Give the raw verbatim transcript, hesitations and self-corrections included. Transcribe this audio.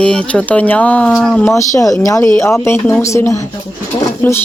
Chúng tôi nhỏ mò sợ nhỏ đi ở bên nu xíu nè. Lúc.